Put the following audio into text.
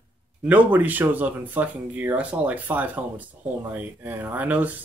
Nobody shows up in fucking gear. I saw like 5 helmets the whole night, and I know this is